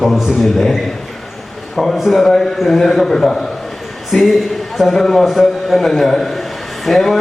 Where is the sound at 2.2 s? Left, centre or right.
Centre.